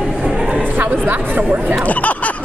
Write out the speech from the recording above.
How is that going to work out?